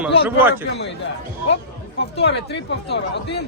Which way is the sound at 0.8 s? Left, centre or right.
Left.